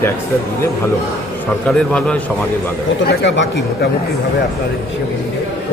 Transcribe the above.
ট্যাক্সটা দিলে ভালো হয়, সরকারের ভালো হয়, সমাজের ভালো হয়। কত টাকা বাকি মোটামুটিভাবে আপনাদের হিসেব অনুযায়ী?